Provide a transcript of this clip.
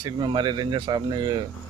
में हमारे रेंजर साहब ने ये।